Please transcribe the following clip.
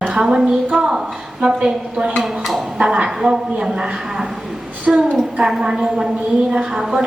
นะคะวันนี้ก็มาเป็นตัวแทนของตลาดรอบเวียงนะคะ ซึ่งการมาในวันนี้นะคะก็